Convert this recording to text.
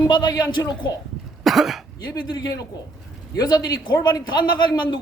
바닥에 앉혀놓고 예배드리게 해놓고 여자들이 골반이 다 나가게 만들고.